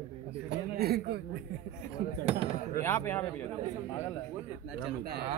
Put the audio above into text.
यहाँ पे भैया। पागल है। इतना चलता है।